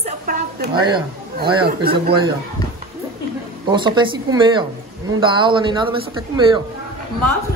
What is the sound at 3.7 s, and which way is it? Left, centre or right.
A woman's voice, centre.